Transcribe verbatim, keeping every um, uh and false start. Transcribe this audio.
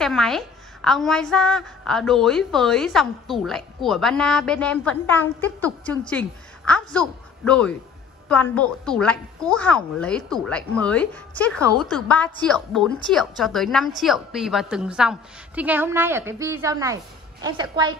Xe máy. À, ngoài ra à, đối với dòng tủ lạnh của Bana, bên em vẫn đang tiếp tục chương trình áp dụng đổi toàn bộ tủ lạnh cũ hỏng lấy tủ lạnh mới, chiết khấu từ ba triệu, bốn triệu cho tới năm triệu tùy vào từng dòng. Thì ngày hôm nay ở cái video này em sẽ quay.